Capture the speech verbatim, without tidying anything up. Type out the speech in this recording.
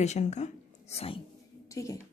का साइन, ठीक है।